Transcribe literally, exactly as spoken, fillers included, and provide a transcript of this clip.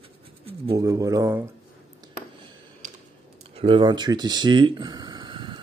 Bon ben voilà. Le vingt-huit ici.